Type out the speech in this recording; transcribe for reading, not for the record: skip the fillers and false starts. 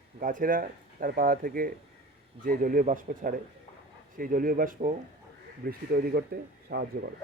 গাছেরা তার পাতা থেকে যে জলীয় বাষ্প ছাড়ে, সেই জলীয় বাষ্প বৃষ্টি তৈরি করতে সাহায্য করে।